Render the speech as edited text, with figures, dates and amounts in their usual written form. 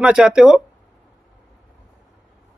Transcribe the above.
चाहते हो?